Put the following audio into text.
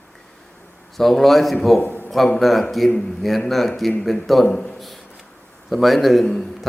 216 คว่ำหน้ากินแหงนหน้ากินเป็นต้น สมัยหนึ่ง